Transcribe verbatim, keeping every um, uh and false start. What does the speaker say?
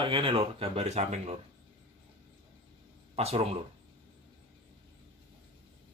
Ngene, Lur, gambar samping, Lur. Pas urung, Lur?